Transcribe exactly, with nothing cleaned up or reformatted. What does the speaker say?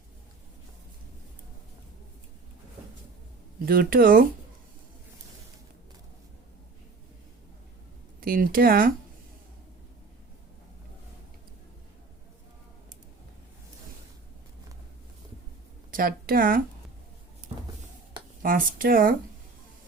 দুটো, তিনটা, চারটা, পাঁচটা।